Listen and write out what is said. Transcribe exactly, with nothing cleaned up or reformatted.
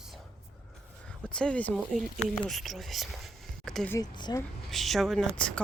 Оце візьму і, і люстру візьму. Дивіться, що вона цікава.